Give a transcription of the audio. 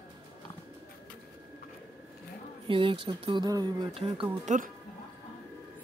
ये देख सकते हो उधर भी बैठे हैं कबूतर।